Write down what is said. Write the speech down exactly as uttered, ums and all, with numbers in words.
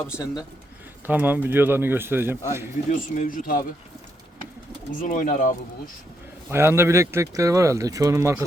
Abi sende. Tamam, videolarını göstereceğim. Aynen, videosu mevcut abi. Uzun oynar abi bu kuş. Ayağında bileklikleri var herhalde. Çoğunun markası.